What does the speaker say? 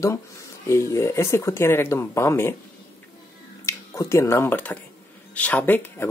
একদম এই এসএ খতিয়ানের একদম বামে খতিয়ান নাম্বার থাকে, সাবেক এবং।